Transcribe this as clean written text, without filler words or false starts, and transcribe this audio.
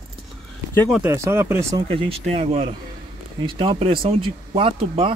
O que acontece? Olha a pressão que a gente tem agora. A gente tem uma pressão de 4 bar.